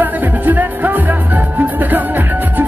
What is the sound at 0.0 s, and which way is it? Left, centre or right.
Music, right.